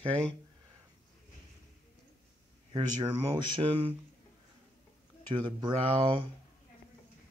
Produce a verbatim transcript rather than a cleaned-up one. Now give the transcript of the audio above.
Okay. Here's your emotion. Do the brow.